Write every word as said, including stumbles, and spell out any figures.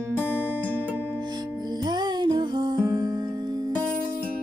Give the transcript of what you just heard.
Mula noon.